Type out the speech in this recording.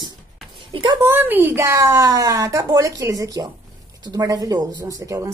E acabou, amiga! Acabou, olha aqui, eles aqui, ó. Tudo maravilhoso. Esse daqui é o